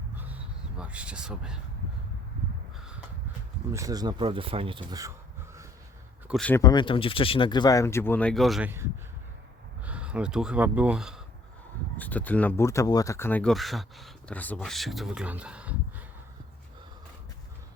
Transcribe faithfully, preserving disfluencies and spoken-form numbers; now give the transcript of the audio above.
Zobaczcie sobie. Myślę, że naprawdę fajnie to wyszło. Kurczę, nie pamiętam, gdzie wcześniej nagrywałem, gdzie było najgorzej. Ale tu chyba było. Czy ta tylna burta była taka najgorsza? Teraz zobaczcie, jak to wygląda.